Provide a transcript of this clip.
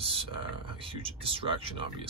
A huge distraction, obviously.